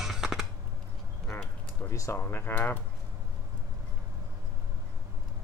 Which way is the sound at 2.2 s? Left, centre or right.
Left.